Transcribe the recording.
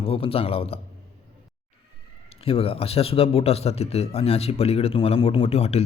अनुभव पण चांगला होता. हे बघा, अशासुद्धा बोट असतात तिथे आणि अशी पलीकडे तुम्हाला मोठमोठी हॉटेल.